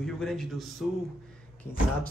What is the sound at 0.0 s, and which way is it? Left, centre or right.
A man's voice, centre.